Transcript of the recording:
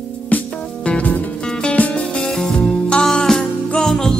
I'm gonna.